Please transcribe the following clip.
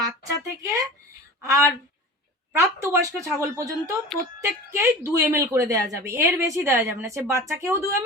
বাচ্চা থেকে আর প্রাপ্তবয়স্ক ছাগল পর্যন্ত প্রত্যেককেই 2 ml করে দেওয়া যাবে, এর বেশি দেওয়া যাবে না। সে বাচ্চাকেও 2 ml।